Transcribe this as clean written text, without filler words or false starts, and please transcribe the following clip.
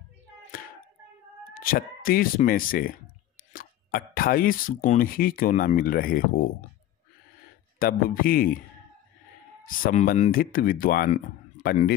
36 में से 28 गुण ही क्यों ना मिल रहे हो, तब भी संबंधित विद्वान पंडित।